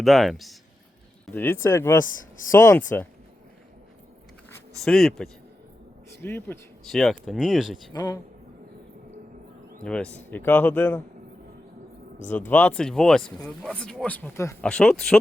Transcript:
Кидаємось. Дивіться, як вас сонце сліпить. Сліпить. Чи як то, ніжить. Ну. Дивись, яка година? За 28. За 28, та. А що?